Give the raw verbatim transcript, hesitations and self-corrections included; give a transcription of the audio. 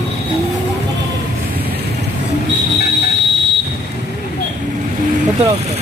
उतरा उतरा।